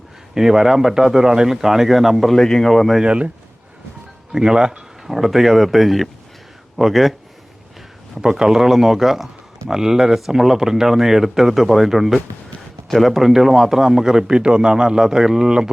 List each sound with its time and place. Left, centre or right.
0.3 s speech: centre
2.3 s speech: centre
3.0 s speech: right
4.3 s speech: centre
5.1 s speech: centre
8.2 s speech: centre